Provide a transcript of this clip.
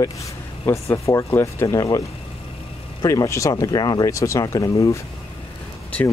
With the forklift, and it was pretty much just on the ground, right? So it's not going to move too